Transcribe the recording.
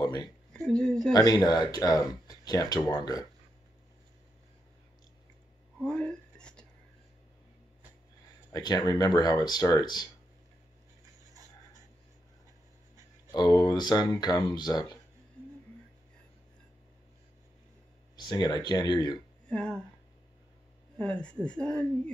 Me. Could you just I mean, Camp Tawonga. What? I can't remember how it starts. Oh, the sun comes up. Sing it. I can't hear you. Yeah. As the sun.